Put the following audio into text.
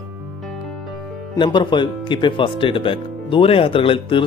Number 5, keep a first aid pack. ദൂരയാത്രകളിൽ.